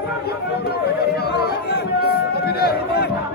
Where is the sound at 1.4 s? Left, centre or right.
Left.